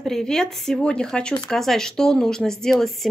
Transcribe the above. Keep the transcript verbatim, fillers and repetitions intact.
Привет! Сегодня хочу сказать, что нужно сделать с